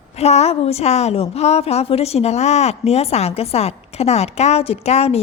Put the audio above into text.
พระบูชาหลวงพ่อพระพุทธชินราช เนื้อสามกษัตริย์ ขนาด 9.9 นิ้ว